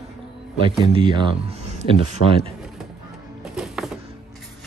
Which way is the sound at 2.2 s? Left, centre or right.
Left.